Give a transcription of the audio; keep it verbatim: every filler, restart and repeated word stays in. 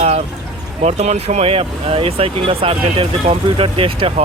বর্তমান সময়ে এসআই কিংবা সার্জেন্টের যে কম্পিউটার টেস্ট হয়।